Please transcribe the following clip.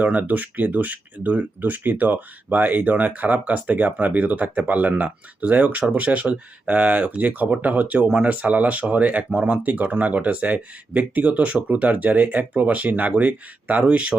ধরনের দুষ্কৃত বা এই ধরনের খারাপ কাজ থেকে আপনারা বিরত থাকতে পারলেন না। তো যাই হোক, সর্বশেষ যে খবরটা হচ্ছে, ওমানের সালালা শহরে এক মর্মান্তিক ঘটনা ঘটেছে। ব্যক্তিগত শত্রুতার জেরে এক প্রবাসী নাগরিক তারই